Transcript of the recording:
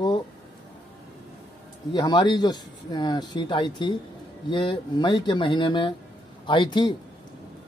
तो ये हमारी जो सीट आई थी ये मई के महीने में आई थी।